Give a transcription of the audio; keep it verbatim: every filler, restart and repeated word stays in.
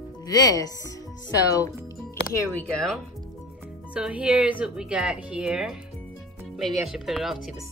This. So here we go. So here's what we got here. Maybe I should put it off to the